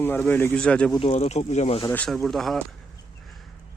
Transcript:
Bunları böyle güzelce bu doğada toplayacağım arkadaşlar. Burada.